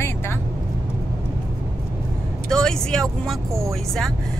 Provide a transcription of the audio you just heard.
2 e alguma coisa.